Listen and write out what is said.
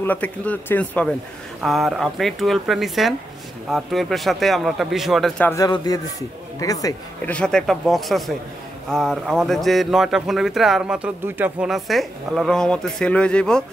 গুলাতে কিন্তু চেঞ্জ পাবেন। আর আপনি 12টা নিছেন, আর 12-এর সাথে আমরা একটা 20 ওয়াটের চার্জারও দিয়ে দিছি, ঠিক আছে? এটার সাথে একটা বক্স আছে। আর আমাদের যে 9টা ফোনের ভিতরে আর মাত্র 2টা ফোন আছে, আল্লাহর রহমতে সেল হয়ে যাইব।